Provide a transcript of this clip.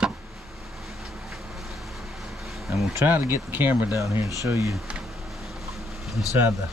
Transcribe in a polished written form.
I'm gonna try to get the camera down here and show you inside the